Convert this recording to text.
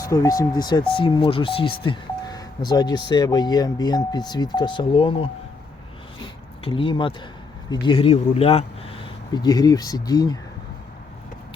187 можу сісти ззаді себе, є амбієнт підсвітка салону, клімат, підігрів руля, підігрів сидінь.